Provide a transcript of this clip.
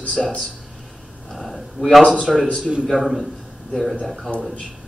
Success. We also started a student government there at that college.